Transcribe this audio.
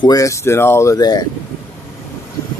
Quest and all of that.